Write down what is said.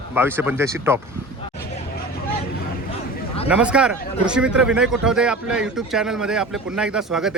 2285 top. नमस्कार, कृषी मित्र विनय कोठावदे आपल्या यूट्यूब चॅनलमध्ये आपले पुन्हा एकदा स्वागत.